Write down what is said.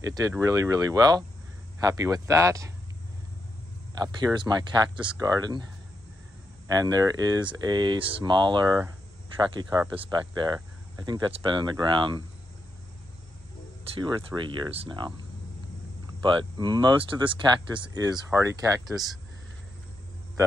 It did really, really well. Happy with that. Up here is my cactus garden, and there is a smaller Trachycarpus back there. I think that's been in the ground 2 or 3 years now. But most of this cactus is hardy cactus.